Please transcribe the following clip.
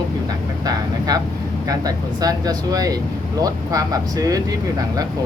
ผิวหนังต่างๆนะครับ การตัดขนสั้นจะช่วยลดความอับชื้นที่ผิวหนังและข